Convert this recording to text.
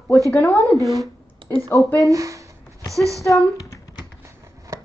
What you're going to want to do is open System.